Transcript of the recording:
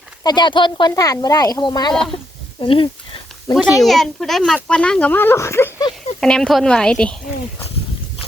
ถ้าเจ้าทนคนถ่านบ่ได้เขาบ่มาดอกมัน ผู้ใด คิว ยันผู้ใดมักปะนางก็มาโลด คะแนนทนไหวติ